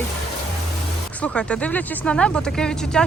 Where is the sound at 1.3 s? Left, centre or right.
Centre.